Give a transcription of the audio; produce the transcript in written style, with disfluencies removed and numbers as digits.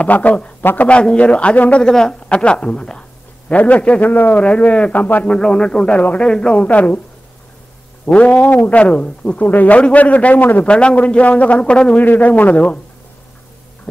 పక్క పక్క ప్యాసింజరు అది ఉండదు కదా, అట్లా అనమాట. రైల్వే స్టేషన్లో రైల్వే కంపార్ట్మెంట్లో ఉన్నట్టు ఉంటారు, ఒకటే ఇంట్లో ఉంటారు, ఓ ఉంటారు చూస్తుంటే ఎవరికి వాడికి టైం ఉండదు. పెళ్ళాం గురించి ఏముందో కనుక్కోవడానికి వీడికి టైం ఉండదు.